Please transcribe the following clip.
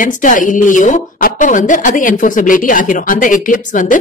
அகேன்ஸ்டா இல்லையோ அப்ப வந்து அது என்ஃபோர்சபிலிட்டி ஆகிரும். அந்த எக்லிப்ஸ் வந்து.